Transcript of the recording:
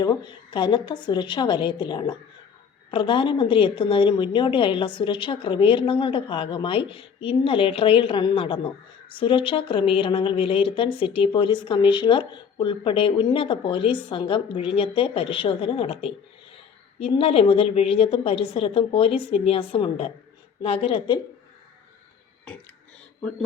കനത്ത സുരക്ഷാ വലയത്തിലാണ്. പ്രധാനമന്ത്രി എത്തുന്നതിന് മുന്നോടിയായുള്ള സുരക്ഷാ ക്രമീകരണങ്ങളുടെ ഭാഗമായി ഇന്നലെ ട്രയൽ റൺ നടന്നു. സുരക്ഷാ ക്രമീകരണങ്ങൾ വിലയിരുത്താൻ city police commissioner ഉൾപ്പെടെ ഉന്നത പോലീസ് സംഘം വിഴിഞ്ഞത്ത് പരിശോധന നടത്തി. ഇന്നലെ മുതൽ വിഴിഞ്ഞത്തും പരിസരത്തും പോലീസ് വിന്യാസമുണ്ട്. നഗരത്തിൽ.